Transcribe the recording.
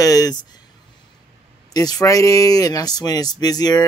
Because it's Friday and that's when it's busier.